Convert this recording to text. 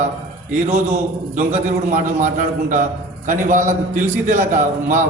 ఈరోజు దొంగ తిరుగుడు మాటలు మాట్లాడుకుంటా, కానీ వాళ్ళకు తెలిసి తెలక మా.